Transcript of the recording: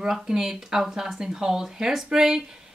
Rockin' It Outlasting Hold Hairspray.